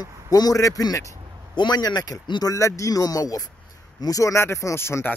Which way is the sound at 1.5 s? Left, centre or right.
Left.